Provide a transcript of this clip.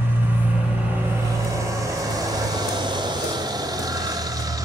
(no speech)